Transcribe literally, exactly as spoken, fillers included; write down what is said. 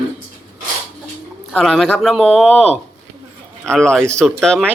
อร่อยไหมครับนะโม อร่อยสุดเติมไหม